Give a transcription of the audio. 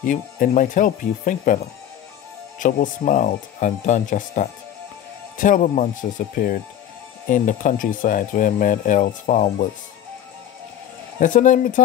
It might help you think better. Trouble smiled and done just that. Terrible monsters appeared in the countryside where Mad L's farm was. It's an